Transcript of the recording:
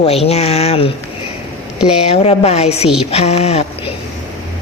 วยงาม แล้วระบายสีภาพ